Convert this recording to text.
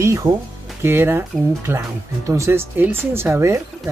Dijo que era un clown. Entonces él, sin saber,